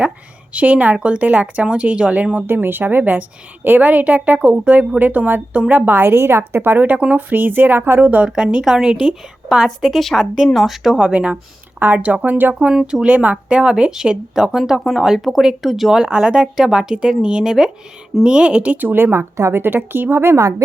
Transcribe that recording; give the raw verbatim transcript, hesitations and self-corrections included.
সেই নারকোল তেল এক চামচ এই জলের মধ্যে মেশাবে, ব্যাস। এবার এটা একটা কৌটোয় ভরে তোমার তোমরা বাইরেই রাখতে পারো, এটা কোনো ফ্রিজে রাখারও দরকার নেই, কারণ এটি পাঁচ থেকে সাত দিন নষ্ট হবে না। আর যখন যখন চুলে মাখতে হবে সে তখন তখন অল্প করে একটু জল আলাদা একটা বাটিতে নিয়ে নেবে, নিয়ে এটি চুলে মাখতে হবে। তো এটা কীভাবে মাখবে?